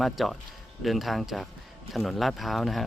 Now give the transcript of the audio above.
ารถเจาะเดินทางจากถนนลาดพร้าวนะฮะ